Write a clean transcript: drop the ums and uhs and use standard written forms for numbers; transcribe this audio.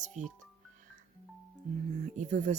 Світ. І вивезли.